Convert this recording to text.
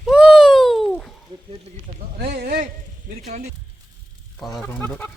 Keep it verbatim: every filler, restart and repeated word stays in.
పదకొండు.